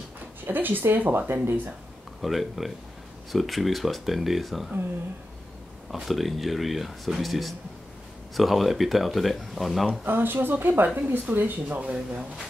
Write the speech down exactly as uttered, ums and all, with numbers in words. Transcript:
She, I think she stayed for about ten days. Ah. Correct, correct. So three weeks plus ten days uh, Mm. after the injury. Uh. So this is so how was the appetite after that or now? Uh, she was okay, but I think these two days she's not very well.